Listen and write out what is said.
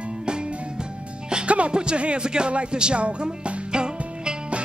Come on, put your hands together like this, y'all. Come on. Huh?